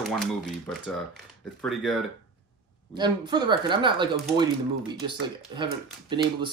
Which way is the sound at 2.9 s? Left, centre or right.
Centre.